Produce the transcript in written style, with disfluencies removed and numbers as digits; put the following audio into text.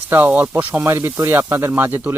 অল্প সময়ের ভিতরেই আপনাদের মাঝে তুলে।